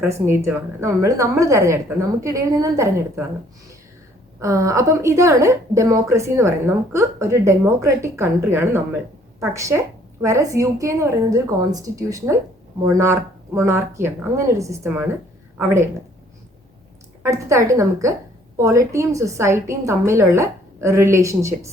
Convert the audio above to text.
Representative ആണ്. നമ്മൾ തിരഞ്ഞെടുത്തത്, നമുക്കിടയിൽ നിന്നും തിരഞ്ഞെടുത്തതാണ്. അപ്പം ഇതാണ് ഡെമോക്രസി എന്ന് പറയുന്നത്. നമുക്ക് ഒരു ഡെമോക്രാറ്റിക് കൺട്രിയാണ് നമ്മൾ. പക്ഷേ വെറസ് UK എന്ന് പറയുന്നത് ഒരു കോൺസ്റ്റിറ്റ്യൂഷണൽ മൊണാർക്കിയാണ്. അങ്ങനെ ഒരു സിസ്റ്റമാണ് അവിടെയുള്ളത്. അടുത്തതായിട്ട് നമുക്ക് പൊളിറ്റിയും സൊസൈറ്റിയും തമ്മിലുള്ള റിലേഷൻഷിപ്സ്.